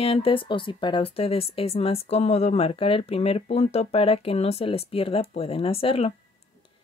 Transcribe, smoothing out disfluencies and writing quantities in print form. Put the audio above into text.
Antes, o si para ustedes es más cómodo marcar el primer punto para que no se les pierda, pueden hacerlo.